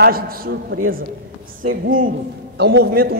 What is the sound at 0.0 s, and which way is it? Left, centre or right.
Speech, right.